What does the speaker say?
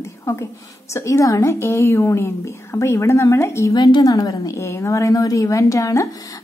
Okay, so ഇതാണ് A union B. അപ്പൊ ഇവിടെ നമ്മൾ ഇവന്റ് എന്നാണ് പറയുന്നത്. എ എന്ന് പറയുന്ന ഒരു ഇവന്റ് ആണ്.